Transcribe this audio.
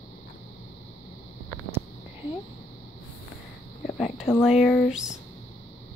Okay, go back to layers.